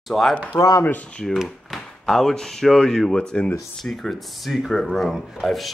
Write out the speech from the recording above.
So I promised you I would show you what's in the secret, secret room. I've